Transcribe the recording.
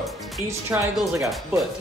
Each triangle is like a foot.